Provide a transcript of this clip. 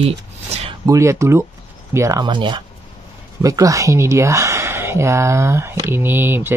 Gue lihat dulu biar aman ya. Baiklah, ini dia ya, ini bisa.